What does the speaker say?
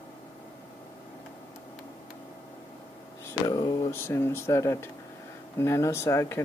So seems that at nanosecond.